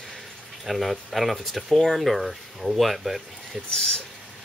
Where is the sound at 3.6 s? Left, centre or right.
Centre.